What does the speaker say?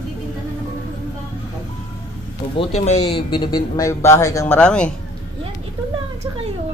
Bibinta na naman ako ng bahay. Mabuti may bahay kang marami. Yan, ito lang, tsaka yun.